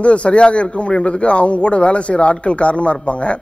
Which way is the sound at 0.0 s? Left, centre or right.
Left.